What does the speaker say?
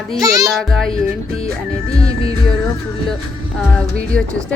అది ఎలాగా ఏంటి అనేది ఈ వీడియోలో ఫుల్ వీడియో చూస్తే.